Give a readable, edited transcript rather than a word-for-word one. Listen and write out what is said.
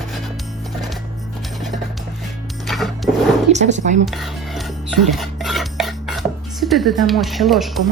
І все висипаємо сюди. Сюди додамо ще ложку.